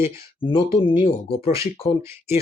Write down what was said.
নতুন নিয়োগ ও প্রশিক্ষণ।